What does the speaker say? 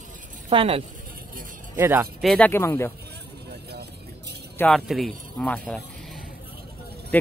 Final एदा। ते एदा के मंगदे हो? 4.3 माशाअल्लाह। ते।